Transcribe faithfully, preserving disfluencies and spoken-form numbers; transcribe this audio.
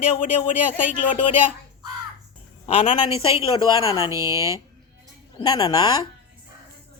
ஓடியா ஓடியா ஓடியா, சைக்கிள் ஓட்டு ஓடியா. ஆ நானா, நீ சைக்கிள் ஓட்டு வா நானா. நீ என்ன நானா?